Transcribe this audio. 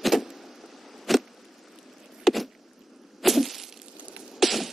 (no speech)